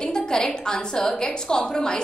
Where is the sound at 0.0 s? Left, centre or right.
Centre.